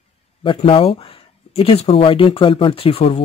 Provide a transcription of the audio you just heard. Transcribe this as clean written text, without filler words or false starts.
But now it is providing 12.34